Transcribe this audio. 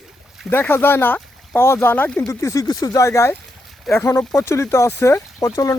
দেখা যায় না, পাওয়া যায় না, কিন্তু কিছু কিছু জায়গায় এখনও প্রচলিত আছে, প্রচলন।